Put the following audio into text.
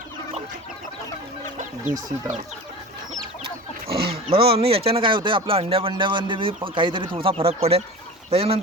देसी दारू. बघा, आणि याच्यानं काय होतंय, आपल्या अंड्या बंड्यामध्ये बी काहीतरी थोडासा फरक पडेल. त्याच्यानंतर.